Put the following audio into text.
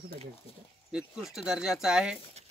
निकृष्ट दर्जाचा आहे.